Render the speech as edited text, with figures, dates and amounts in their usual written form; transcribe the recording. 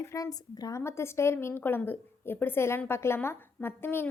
Friends, கிராமத்து style மீன் குழம்பு எப்படி செய்யலான்னு பார்க்கலாமா? மத்தி மீன்.